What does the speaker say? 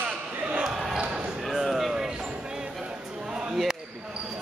Jebi.